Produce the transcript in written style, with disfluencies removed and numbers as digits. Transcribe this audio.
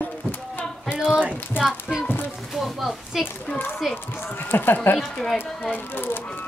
Hello, that 2 plus 4, well, 6 plus 6. Easter egg hunt.